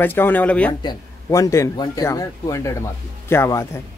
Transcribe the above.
Price क्या होने वाला भैया? 110। 110। 110 में 200 MRP। क्या बात है।